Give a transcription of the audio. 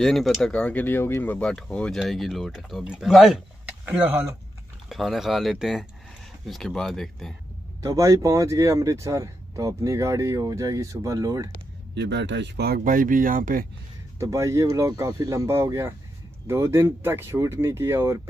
ये नहीं पता कहाँ के लिए होगी, बट हो जाएगी लोड। तो अभी भाई खीरा खा लो, खाना खा लेते हैं, उसके बाद देखते हैं। तो भाई पहुंच गए अमृतसर, तो अपनी गाड़ी हो जाएगी सुबह लोड। ये बैठा इशफाक भाई भी यहाँ पे। तो भाई ये व्लॉग काफ़ी लंबा हो गया, 2 दिन तक शूट नहीं किया और।